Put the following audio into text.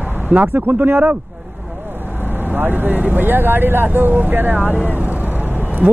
नाक से खून तो नहीं आ रहा अब? गाड़ी तो ये भैया गाड़ी ला दो, वो कह रहे आ रहे हैं।